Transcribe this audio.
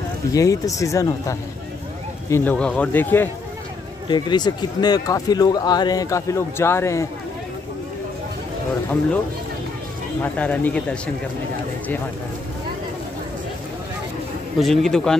यही तो सीज़न होता है इन लोगों का। और देखिए टेकरी से कितने काफ़ी लोग आ रहे हैं, काफ़ी लोग जा रहे हैं, और हम लोग माता रानी के दर्शन करने जा रहे हैं। जय माता रानी। वो जिनकी दुकान।